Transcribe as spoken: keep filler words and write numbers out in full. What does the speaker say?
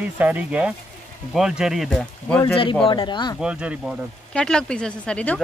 ಈ ಸ್ಯಾರಿಗೆ ಗೋಲ್ಡ್ ಜರಿ ಇದೆ. ಗೋಲ್ಡ್ ಜರಿ border, ಆ? ಗೋಲ್ಡ್ ಜರಿ border. Catalogue pieces sir ಇದು.